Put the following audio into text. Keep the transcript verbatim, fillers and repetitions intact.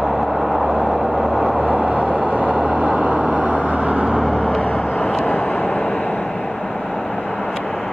(no speech)